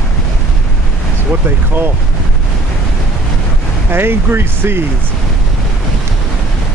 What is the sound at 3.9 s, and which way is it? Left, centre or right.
Speech, right.